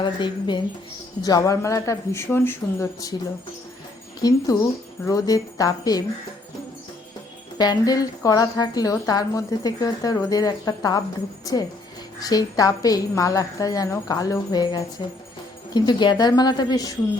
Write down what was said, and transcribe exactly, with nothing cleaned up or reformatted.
দেখবেন জবার মালাটা ভীষণ সুন্দর ছিল, কিন্তু রোদের তাপে প্যান্ডেল করা থাকলেও তার মধ্যে থেকে তো রোদের একটা তাপ ঢুকছে, সেই তাপেই মালাটা যেন কালো হয়ে গেছে। কিন্তু গ্যাদার মালাটা বেশ সুন্দর।